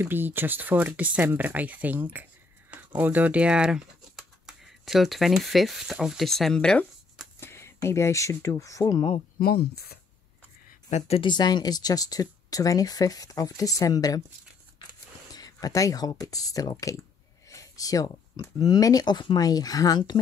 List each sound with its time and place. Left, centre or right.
0.0 s speech: right; by 6.9 s centre
7.3 s speech: left
11.2 s speech: left
15.3 s speech: left
17.5 s a sound: left
18.6 s speech: left